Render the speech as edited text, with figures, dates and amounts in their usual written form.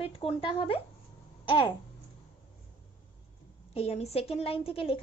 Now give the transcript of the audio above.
কোনটা হবে? অ্যা। এই আমি সেকেন্ড লাইন থেকে লেখা।